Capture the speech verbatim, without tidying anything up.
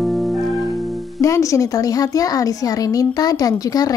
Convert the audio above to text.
Dan di sini terlihat ya Alicia Rininta dan juga